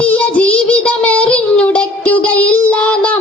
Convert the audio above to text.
ജീവിതമെറിഞ്ഞുടയ്ക്കുകയില്ല നാം.